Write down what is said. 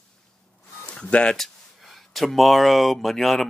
That tomorrow, mañana,